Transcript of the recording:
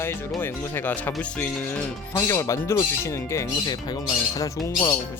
사이즈로 앵무새가 잡을 수 있는 환경을 만들어 주시는 게 앵무새의 발 건강에 가장 좋은 거라고 볼